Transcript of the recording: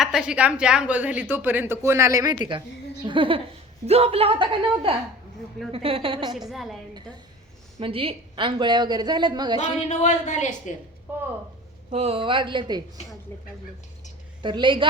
आताशी का आमची आंघोळ झाली तोपर्यंत कोण आलंय माहिती का? झोपला होता का नव्हता? झोपलं होतं, उशीर झालाय नंतर. म्हणजे आंघोळ्या वगैरे झाल्यात मग. 8:45 वाजत आले असते. हो. हो, वाजले ते. वाजले वाजले. तर लय.